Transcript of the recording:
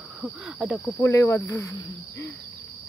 Ada kupu lewat.